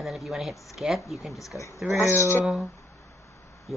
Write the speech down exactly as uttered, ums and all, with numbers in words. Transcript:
And then if you wanna hit skip, you can just go through. You